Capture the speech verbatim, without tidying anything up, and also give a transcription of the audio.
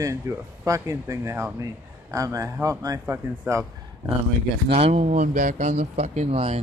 Didn't do a fucking thing to help me. I'm gonna help my fucking self. And I'm gonna get nine one one back on the fucking line.